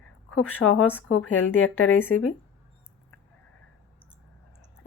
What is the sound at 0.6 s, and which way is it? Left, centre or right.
Speech, left.